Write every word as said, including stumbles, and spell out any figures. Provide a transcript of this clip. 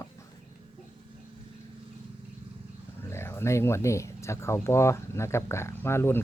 แล้วในงวดนี้จะเข้าบอนะครับกะมาลุ้น